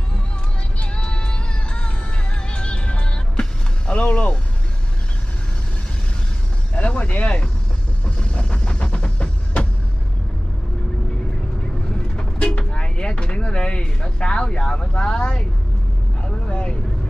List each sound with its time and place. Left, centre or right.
0.7 s music: left
6.7 s vehicle: left
8.2 s a sound: left
8.8 s music: left
12.2 s vehicle: left